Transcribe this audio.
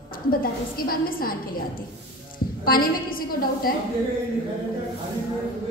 बताते। इसके बाद मैं स्नान के लिए आती। पानी में किसी को डाउट है?